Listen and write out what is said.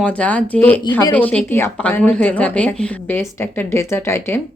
মজা যে খাবে সে কিন্তু পাগল হয়ে যাবে। এটা কিন্তু বেস্ট একটা ডেজার্ট আইটেম।